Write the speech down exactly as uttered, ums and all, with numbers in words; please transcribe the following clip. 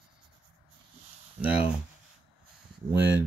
Now, when